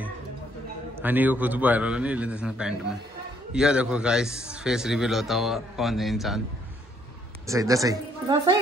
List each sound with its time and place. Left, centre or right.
0.9 s a man's voice: centre
7.4 s a woman's voice: centre